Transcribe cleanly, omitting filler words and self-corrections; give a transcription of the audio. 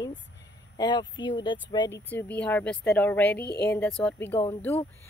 I have few that's ready to be harvested already, and that's what we gonna do.